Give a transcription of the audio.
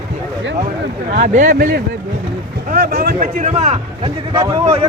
હા, 2 મિનિટ ભાઈ, 2 મિનિટ. 52 25 રમા. સંજય કાકા જોવો.